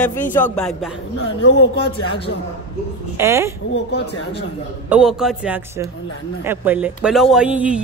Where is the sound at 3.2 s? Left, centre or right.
Centre.